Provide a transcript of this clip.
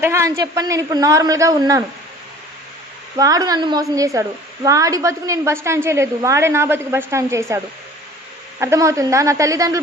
అని చెప్పని నేను ఇప్పుడు నార్మల్గా ఉన్నాను. వాడు నన్ను మోసం చేశాడు. వాడి బతుకు నేను బస్ స్టాండ్ చేయలేదు, వాడే నా బతుకు బస్ స్టాండ్ చేశాడు. అర్థమవుతుందా? నా తల్లిదండ్రులు.